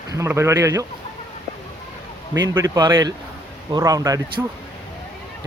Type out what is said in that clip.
നമ്മുടെ പരിപാടി കഴിഞ്ഞു. മീൻപിടിപ്പാറയിൽ ഒരു റൗണ്ട് അടിച്ചു.